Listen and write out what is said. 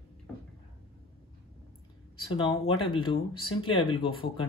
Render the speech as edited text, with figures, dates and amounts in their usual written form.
So now what I will do, simply I will go for